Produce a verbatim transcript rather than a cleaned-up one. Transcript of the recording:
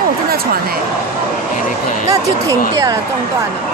我正在传呢。那就停掉了，中断了。